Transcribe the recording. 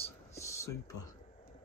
Super.